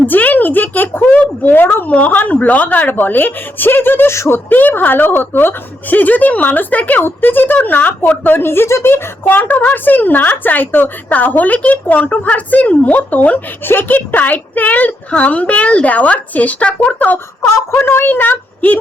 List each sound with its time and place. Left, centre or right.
0.0 s speech: left
1.9 s speech: left
4.1 s speech: left
4.4 s speech: left
8.4 s speech: left
17.4 s speech: left
17.7 s a woman's voice: left